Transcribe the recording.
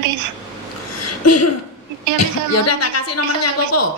Ya, Miss, Ya udah, tak kasih nomornya Koko.